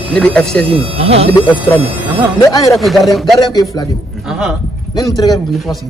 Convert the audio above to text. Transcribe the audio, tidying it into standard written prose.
Ne bɛ F16 min, ne bɛ F3 min. Ne an yɛrɛ kun ye gardien kun ye fila de ye. Ne ni n terikɛ kun bɛ to ka sigi.